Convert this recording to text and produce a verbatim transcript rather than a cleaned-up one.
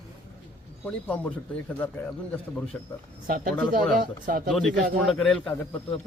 कोणी फॉर्म भरू शकतो, एक हजार काय, अजून जास्त भरू शकतात. कोणाला कोण सातारची जागा- अडतं? जो निकष सातारची जागा- पूर्ण करेल, कागदपत्र.